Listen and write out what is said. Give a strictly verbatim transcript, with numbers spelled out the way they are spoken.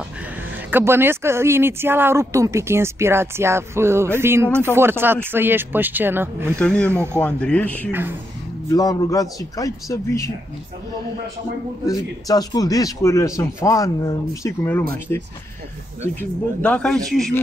Că bănuiesc că inițial a rupt un pic inspirația, fiind forțat să ieși pe scenă. Întâlnindu-mă cu Andrei și l-am rugat, zic, hai să vii și zic, ți ascult discurile, sunt fan, știi cum e lumea, știi? Zic, bă, dacă ai cinci.